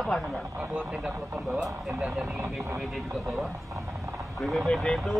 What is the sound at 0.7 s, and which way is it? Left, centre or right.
Speech, centre.